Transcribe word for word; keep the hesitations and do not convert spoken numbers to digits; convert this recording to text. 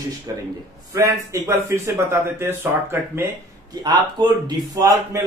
करेंगे। फ्रेंड्स, एक बार फिर से बता देते हैं शॉर्टकट में कि आपको डिफॉल्ट में।